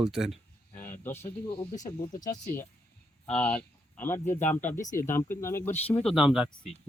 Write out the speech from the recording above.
বলতেন। হ্যাঁ, দর্শকদের উদ্দেশ্যে বলতে চাচ্ছি, আর আমার যে দামটা দিছি দাম কিন্তু আমি একবার সীমিত দাম রাখছি।